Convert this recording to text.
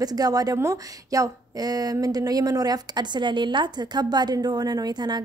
ብትገባ ደግሞ ያው ምንድነው የመኖሪያ ፍቃድ ስለሌላት ከባድ እንደሆነ ነው።